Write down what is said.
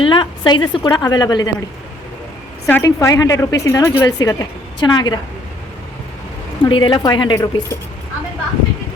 ಎಲ್ಲ ಸೈಜಸ್ಸು ಕೂಡ ಅವೈಲಬಲ್ ಇದೆ ನೋಡಿ. ಸ್ಟಾರ್ಟಿಂಗ್ 500 ರುಪೀಸಿಂದನೂ ಜುವೆಲ್ಸ್ ಸಿಗುತ್ತೆ. ಚೆನ್ನಾಗಿದೆ ನೋಡಿ, ಇದೆಲ್ಲ 500 ರುಪೀಸು.